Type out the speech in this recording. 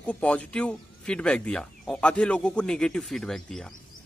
को positive feedback दिया और आधे लोगों को नेगेटिव फीडबैक दिया।